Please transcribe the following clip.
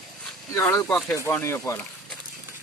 હળદ કોક ઠેકવાનું એ પર.